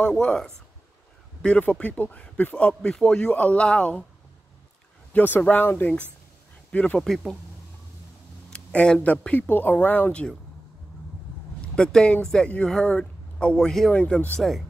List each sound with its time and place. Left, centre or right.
0.0 s speech: centre
1.4 s speech: left
5.1 s speech: left
8.5 s speech: centre
11.6 s speech: centre
12.9 s speech: left
14.4 s speech: centre